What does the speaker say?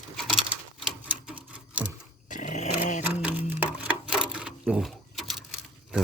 Keren.